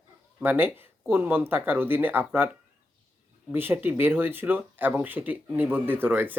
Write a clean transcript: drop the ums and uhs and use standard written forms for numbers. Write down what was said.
মানে কোন মন্তাকার অধীনে আপনার ভিসাটি বের হয়েছিল এবং সেটি নিবন্ধিত রয়েছে।